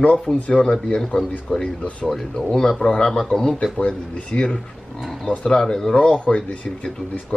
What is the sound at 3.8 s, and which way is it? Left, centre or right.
Speech, left.